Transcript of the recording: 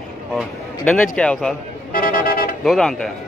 और दंदज क्या है उस्ताद? दो दांत है।